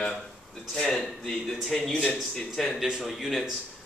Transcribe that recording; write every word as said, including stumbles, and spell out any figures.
uh, the ten, the, the ten units, the ten additional units.